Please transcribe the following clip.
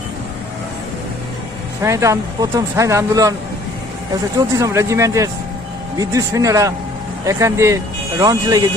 প্রথম স্বাধীনতা আন্দোলন 134 নম্বর রেজিমেন্টের বিদ্যুৎ সৈন্যরা এখান দিয়ে রঞ্চ লেগে।